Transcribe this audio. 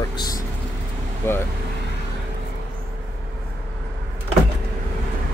Works, but.